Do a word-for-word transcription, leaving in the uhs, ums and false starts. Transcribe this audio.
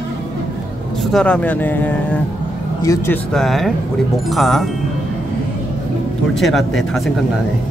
수달하면은 이웃집 수달, 우리 모카, 돌체라떼 다 생각나네.